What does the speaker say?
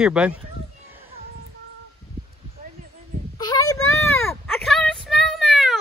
Here, babe. Hey, Bob, I caught a smallmouth.